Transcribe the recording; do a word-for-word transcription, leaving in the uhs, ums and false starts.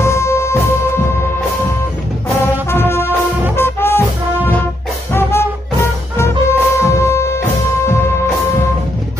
(no speech)